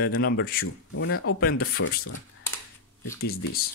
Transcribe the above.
The number 2. I wanna open the first one. It is this.